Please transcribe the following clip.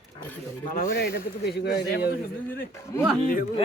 ভালো করে এটা তো একটু বেশি করে।